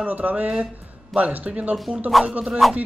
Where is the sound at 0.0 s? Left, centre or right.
Right.